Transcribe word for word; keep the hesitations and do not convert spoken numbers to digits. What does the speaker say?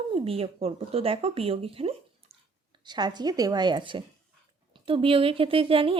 আমি বিয়োগ করব। তো দেখো, বিয়োগ এখানে সাজিয়ে দেওয়াই আছে। তো বিয়োগের ক্ষেত্রে জানি।